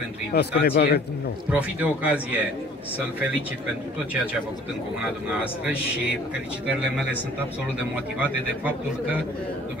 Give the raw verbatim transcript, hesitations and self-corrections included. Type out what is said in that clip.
Pentru Las că ne bagă din nou. Profit de ocazie să-l felicit pentru tot ceea ce a făcut în comuna dumneavoastră și felicitările mele sunt absolut demotivate de faptul că